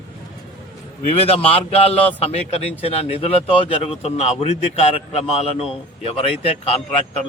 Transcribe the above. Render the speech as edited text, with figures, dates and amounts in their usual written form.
వివిధ మార్గాల్లో సమీకరించిన నిధులతో జరుగుతున్న అభివృద్ధి కార్యక్రమాలను ఎవరైతే కాంట్రాక్టర్లు